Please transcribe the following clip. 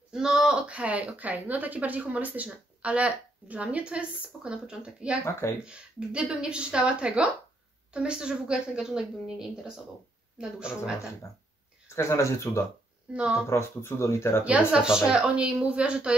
No okej. No takie bardziej humorystyczne. Ale dla mnie to jest spoko na początek. Gdybym nie przeczytała tego, to myślę, że w ogóle ten gatunek by mnie nie interesował na dłuższą metę. Możliwe. W każdym razie cudo. No. Po prostu cudo literatury Ja zawsze o niej mówię, że to